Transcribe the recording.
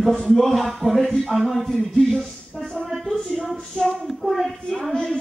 Because we all have collective anointing in Jesus. Parce qu'on a tous une onction collective en Jésus.